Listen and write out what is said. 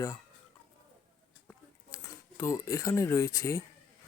তো এখানে রয়েছে।